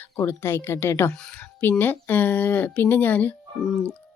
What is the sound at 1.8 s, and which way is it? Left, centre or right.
Speech, left.